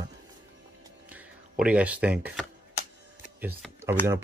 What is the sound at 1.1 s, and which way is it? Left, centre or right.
Speech, centre.